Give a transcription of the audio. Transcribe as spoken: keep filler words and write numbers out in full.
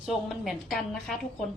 ทรงมันเหมือนกันนะคะ ทุกคน